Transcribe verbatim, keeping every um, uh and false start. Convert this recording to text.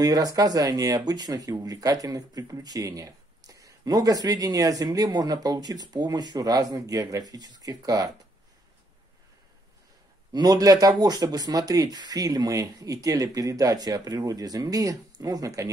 И рассказы о необычных и увлекательных приключениях. Много сведений о Земле можно получить с помощью разных географических карт. Но для того, чтобы смотреть фильмы и телепередачи о природе Земли, нужно, конечно,